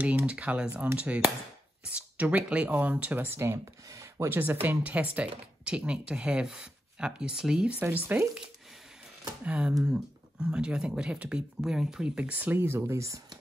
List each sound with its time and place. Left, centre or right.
0.0 s speech: centre; by 3.6 s right
3.9 s a sound: right
4.3 s speech: right; by 7.7 s centre
8.1 s speech: right
9.4 s speech: centre
12.3 s speech: right
12.5 s speech: right